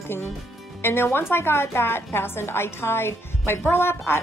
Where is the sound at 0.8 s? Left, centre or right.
Left.